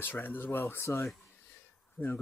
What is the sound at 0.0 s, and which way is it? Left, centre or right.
Speech, left.